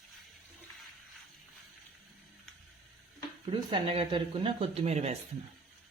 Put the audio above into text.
ఇప్పుడు సన్నగా తరుక్కున్న కొత్తిమీర వేస్తున్నా.